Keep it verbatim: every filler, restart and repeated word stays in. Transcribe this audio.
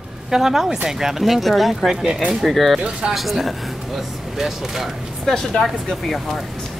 Girl, I'm always angry. I'm an angry No, girl, you black cranky and angry, girl. Milk chocolate or special dark? Special dark is good for your heart.